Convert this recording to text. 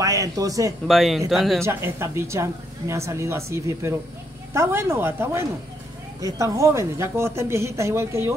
Vaya, entonces. Vaya, entonces. Estas bichas me han salido así, pero está bueno, va, está bueno. Están jóvenes, ya cuando estén viejitas igual que yo.